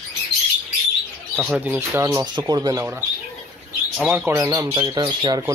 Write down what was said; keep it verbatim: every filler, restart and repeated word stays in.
তাহলে জিনিসটা আর নষ্ট করবে না ওরা। আমার করে না, আমি তাই এটা শেয়ার করলাম।